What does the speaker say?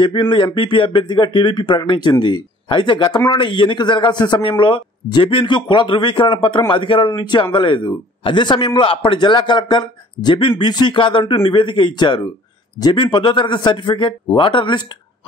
జబీన్ను MPP అభ్యర్థిగా TDP ప్రకటించింది. అయితే గతంలోనే ఈ ఎన్నిక జరగాల్సిన సమయంలో జబీన్కు కుల ధృవీకరణ పత్రం అధికారుల నుంచి అందలేదు. అదే సమయంలో అప్పటి జిల్లా కలెక్టర్ జబీన్ బీసీ కాదంటూ నివేదిక ఇచ్చారు. జబీన్ 10వ తరగతి certificate, voter list,